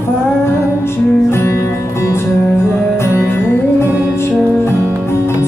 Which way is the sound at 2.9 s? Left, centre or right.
Left.